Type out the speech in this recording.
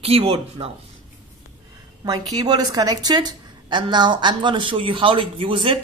Keyboard now. My keyboard is connected, and now I'm going to show you how to use it.